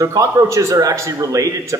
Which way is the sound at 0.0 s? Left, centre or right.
Right.